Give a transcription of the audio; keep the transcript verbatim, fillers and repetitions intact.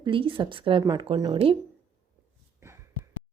Please subscribe ಮಾಡ್ಕೊಂಡು ನೋಡಿ.